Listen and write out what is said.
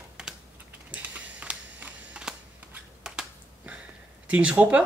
10 schoppen.